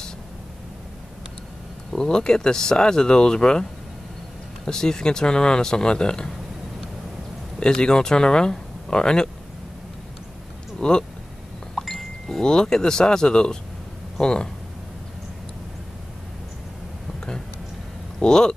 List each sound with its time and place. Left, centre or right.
1.9 s speech: centre
4.6 s speech: centre
7.6 s speech: centre
10.8 s speech: centre
11.7 s a sound: centre
12.4 s speech: centre
18.2 s speech: centre